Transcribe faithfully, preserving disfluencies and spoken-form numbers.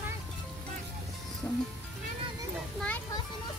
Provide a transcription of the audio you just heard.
So, Hannah, this is my personal.